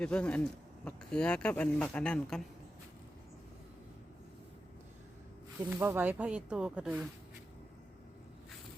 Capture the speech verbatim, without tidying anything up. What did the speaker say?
ไปเบิ่งอันบักเขือกับอันบักอันนั้นกัน กินบ่ไหวพระอีตูก็เลย